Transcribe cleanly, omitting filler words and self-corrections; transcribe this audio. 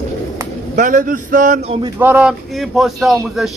بله دوستان، امیدوارم این پست آموزشی.